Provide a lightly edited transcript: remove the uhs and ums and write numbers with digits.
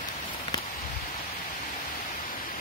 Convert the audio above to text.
(no speech)